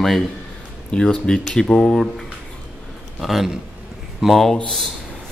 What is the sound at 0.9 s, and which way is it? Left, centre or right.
Speech, centre.